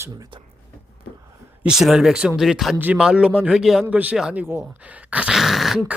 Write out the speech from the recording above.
이스라엘 백성들이 단지 말로만 회개한 것이 아니고 가장